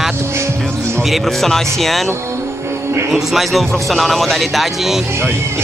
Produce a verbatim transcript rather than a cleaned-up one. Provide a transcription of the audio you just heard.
Virei profissional esse ano, um dos mais novos profissionais na modalidade e, e.